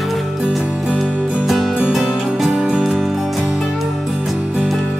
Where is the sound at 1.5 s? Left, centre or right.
Centre.